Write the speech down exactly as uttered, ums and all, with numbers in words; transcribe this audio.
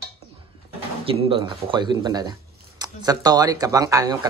กินเบิ่งครับบ่ค่อยขึ้นปานใดนะสตอนี่กับบางอันก็